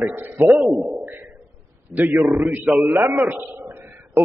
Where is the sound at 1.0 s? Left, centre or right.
Right.